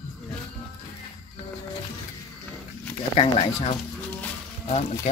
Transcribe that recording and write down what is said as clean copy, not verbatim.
Kéo căng lại sau. Đó, mình kéo.